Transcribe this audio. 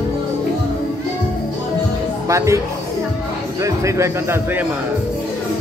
Batik, sei do Recanto das Emas.